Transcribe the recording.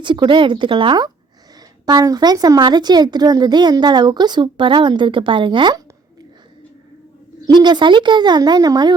கூட எடுத்துக்கலாம். பாருங்கள் ஃப்ரெண்ட்ஸ், நம்ம அரைச்சி எடுத்துகிட்டு வந்தது எந்த அளவுக்கு சூப்பராக வந்திருக்கு பாருங்கள். நீங்கள் சலிக்கிறதா இருந்தால் இந்த மாதிரி.